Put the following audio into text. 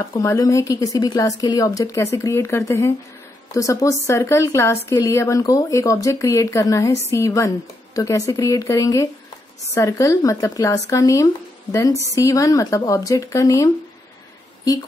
आपको मालूम है कि किसी भी क्लास के लिए ऑब्जेक्ट कैसे क्रिएट करते हैं। तो suppose circle class के लिए अपन को एक ऑब्जेक्ट क्रिएट करना है C1, तो कैसे क्रिएट करेंगे? सर्कल मतलब क्लास का name, then C1 मतलब ऑब्जेक्ट का नेम,